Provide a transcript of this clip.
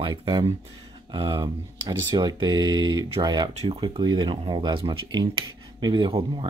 Like them. I just feel like they dry out too quickly. They don't hold as much ink. Maybe they hold more.